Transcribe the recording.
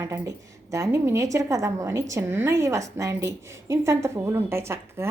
అండి. దాన్ని మినేచర్ కదంబం అని చిన్నవి వస్తున్నాయండి. ఇంతంత పువ్వులు ఉంటాయి చక్కగా.